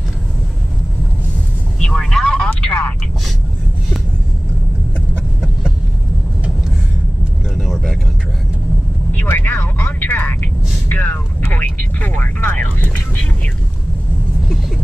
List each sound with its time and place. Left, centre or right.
1.8 s vehicle: centre
2.2 s a sound: centre
7.5 s vehicle: centre
9.3 s vehicle: left
12.5 s vehicle: left